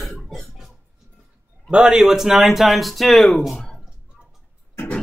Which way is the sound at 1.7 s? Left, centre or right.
Centre.